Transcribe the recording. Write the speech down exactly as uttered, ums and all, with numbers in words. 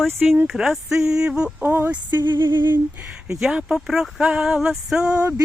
Осінь, красиву осінь, я попрохала собі.